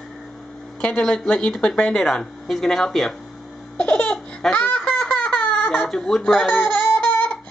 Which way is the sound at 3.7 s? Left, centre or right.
Left.